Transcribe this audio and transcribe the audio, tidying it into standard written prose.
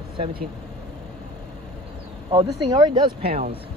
17. Oh, this thing already does pounds.